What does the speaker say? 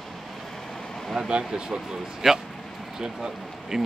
Ja, danke, ich wollte nur wissen. Ja. Schönen Tag noch. Ihnen.